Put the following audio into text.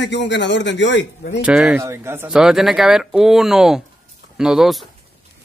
Que hubo un ganador de hoy. Sí. Solo tiene que haber uno, no dos.